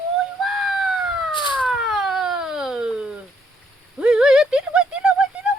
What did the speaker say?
ยว้าว เฮ้ยเฮ้ยติดแล้วเว้ยติดแล้วเว้ยติดแล้ว